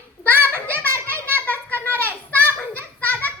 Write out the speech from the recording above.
बा म्हणजे बारकाईने अभ्यास करणारे, सा म्हणजे साधक.